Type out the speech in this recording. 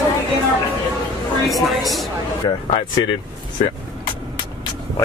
It's nice. Okay. All right, see you, dude. See ya.